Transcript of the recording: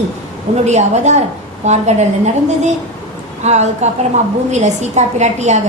உன்னுடைய அவதாரம் பாற்கடலில் நடந்தது. அதுக்கப்புறமா பூமியில் சீதா பிராட்டியாக.